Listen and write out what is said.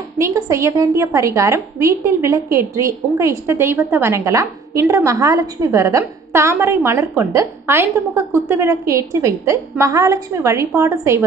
நீங்க செய்ய வேண்டிய பரிகாரம் வீட்டில் விளக்கேற்றி உங்க இஷ்ட தெய்வத்தை வணங்கலாம். இன்று மகாலட்சுமி விரதம். தாமரை மலர் கொண்டு 5 முக குத்து விளக்கு ஏற்றி வைத்து மகாலட்சுமி வழிபாடு செய்வது.